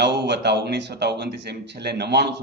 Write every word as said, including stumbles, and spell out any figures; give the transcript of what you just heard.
નવ વત્તા ઓગણીસ વત્તા ઓગણત્રીસ એમ છેલ્લે નવ્વાણું.